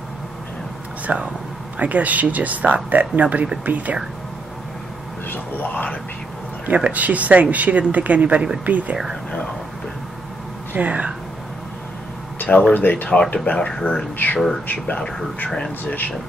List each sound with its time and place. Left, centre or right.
1.0 s speech: right
1.8 s speech: right
5.3 s a sound: left
6.6 s speech: right
10.7 s speech: right
12.4 s a sound: left
12.7 s speech: left
14.1 s speech: left